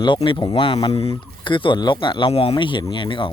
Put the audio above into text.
รกนี่ผมว่ามันคือส่วนรกอะเรามองไม่เห็นไงนึกออก